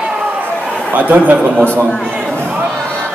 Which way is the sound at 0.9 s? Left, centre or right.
Right.